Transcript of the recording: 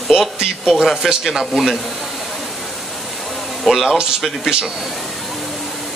Ό,τι υπογραφές και να μπουνε, ο λαός τις παίρνει πίσω.